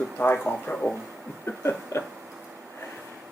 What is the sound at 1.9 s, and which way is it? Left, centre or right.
Speech, left.